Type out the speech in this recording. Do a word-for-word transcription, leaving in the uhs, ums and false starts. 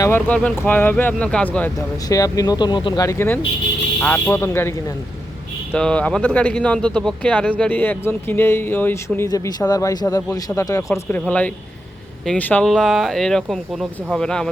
ব্যবহার করবেন, ক্ষয় হবে, আপনার কাজ করাইতে হবে। সে আপনি নতুন নতুন গাড়ি কেনেন আর পুরাতন গাড়ি কিনেন। তো আমাদের গাড়ি কিনে অন্তত পক্ষে আর এস গাড়ি একজন কিনেই ওই শুনি যে বিশ হাজার, বাইশ হাজার, পঁচিশ হাজার টাকা খরচ করে ফেলাই। ইনশাল্লাহ এরকম কোনো কিছু হবে না।